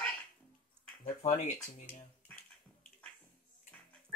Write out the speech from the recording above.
They're punting it to me now.